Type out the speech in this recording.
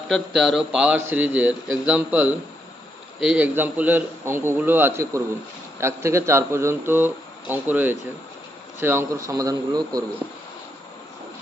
Chapter 13 পাওয়ার সিরিজের example, এই এক্সাম্পলের অঙ্কগুলো আজকে করব। 1 থেকে 4 পর্যন্ত অঙ্ক রয়েছে, সেই অঙ্কের সমাধানগুলো করব।